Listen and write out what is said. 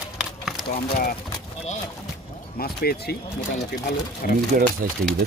তো আমরা মাছ পেয়েছি মোটামুটি ভালো। মিরকাটার সাইজটা কি?